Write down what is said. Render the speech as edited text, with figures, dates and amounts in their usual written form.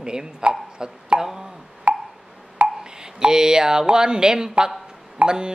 Niệm Phật Phật cho. Vì quên niệm Phật mình.